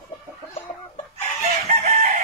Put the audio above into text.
(no speech)